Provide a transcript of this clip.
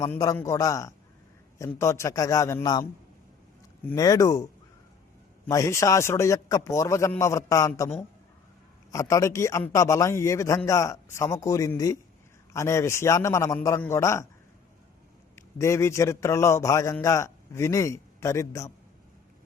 అందరం కూడా ఎంతో చక్కగా విన్నాం. నేడు మహిషాసురుడి యొక్క పూర్వజన్మ వృత్తాంతము, అతడికి అంత బలం ఏ విధంగా సమకూరింది అనే విషయాన్ని మనమందరం కూడా దేవీ చరిత్రలో భాగంగా విని తరిద్దాం.